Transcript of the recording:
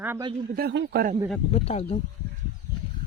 આ બાજુ બધા શું કરે બેટા, બતાવ દઉં.